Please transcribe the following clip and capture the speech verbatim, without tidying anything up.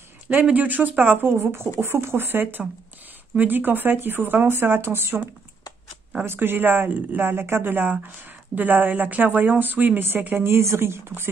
Là, il me dit autre chose par rapport aux, aux faux prophètes. Il me dit qu'en fait, il faut vraiment faire attention. Ah, parce que j'ai la, la, la carte de la, de la, la clairvoyance, oui, mais c'est avec la niaiserie. Donc, c'est